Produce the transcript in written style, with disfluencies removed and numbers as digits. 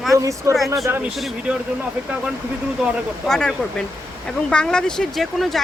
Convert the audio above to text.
কেউ মিস করবেন না, যারা মিশরি ভিডিওর জন্য অপেক্ষা করেন খুবই দ্রুত অর্ডার করতে হবে। অর্ডার করবেন এবং বাংলাদেশের যে কোনো।